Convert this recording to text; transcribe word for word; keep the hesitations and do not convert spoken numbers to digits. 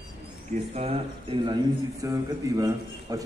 Que está en la institución educativa.